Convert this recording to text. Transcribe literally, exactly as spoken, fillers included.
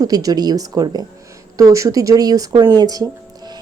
সুতির জড়ি ইউজ করবে। তো সুতির জড়ি ইউজ করে নিয়েছি।